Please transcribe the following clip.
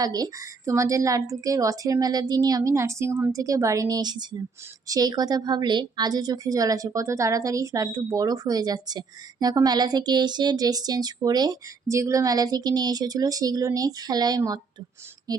আগে তোমাদের লাড্ডুকে রথের মেলার দিনই আমি নার্সিংহোম থেকে বাড়ি নিয়ে এসেছিলাম। সেই কথা ভাবলে আজও চোখে জল আসে, কত তাড়াতাড়ি লাড্ডু বড় হয়ে যাচ্ছে। দেখো মেলা থেকে এসে ড্রেস চেঞ্জ করে যেগুলো মেলা থেকে নিয়ে এসেছিলো সেগুলো নিয়ে খেলায় মত্ত।